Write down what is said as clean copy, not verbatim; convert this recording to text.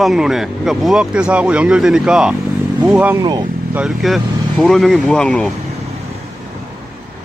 무학로네. 그러니까 무학대사하고 연결되니까 무학로. 자, 이렇게 도로명이 무학로.